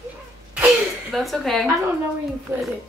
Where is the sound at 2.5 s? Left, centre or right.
Right.